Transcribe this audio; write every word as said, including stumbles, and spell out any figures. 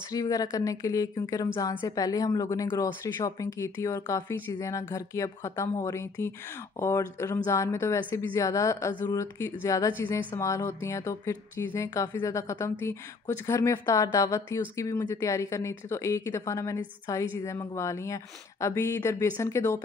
Grocery वगैरह करने के लिए, क्योंकि रमज़ान से पहले हम लोगों ने ग्रॉसरी शॉपिंग की थी और काफ़ी चीज़ें ना घर की अब ख़त्म हो रही थी। और रमज़ान में तो वैसे भी ज़्यादा ज़रूरत की ज़्यादा चीज़ें इस्तेमाल होती हैं, तो फिर चीज़ें काफ़ी ज़्यादा ख़त्म थी। कुछ घर में इफ़्तार दावत थी, उसकी भी मुझे तैयारी करनी थी, तो एक ही दफ़ा ना मैंने सारी चीज़ें मंगवा ली हैं। अभी इधर बेसन के दो।